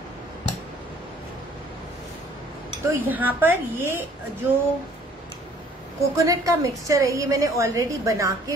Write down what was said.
तो यहाँ पर ये जो कोकोनट का मिक्सचर है ये मैंने ऑलरेडी बना के